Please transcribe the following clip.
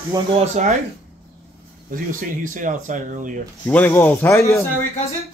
You want to go outside? As he was saying, he said outside earlier. You want to go outside? Yeah. Outside with your cousin?